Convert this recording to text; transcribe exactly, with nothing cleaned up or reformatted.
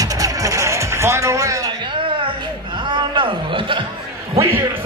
Final round. Like, uh, I don't know. We here to.